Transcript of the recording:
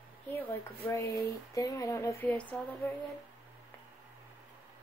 Here, like right there. I don't know if you guys saw that very good.